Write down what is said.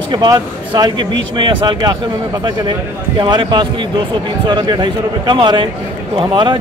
उसके बाद साल के बीच में या साल के आखिर में हमें पता चले कि हमारे पास कोई 200-300 अरब या 250 रुपये कम आ रहे हैं, तो हमारा।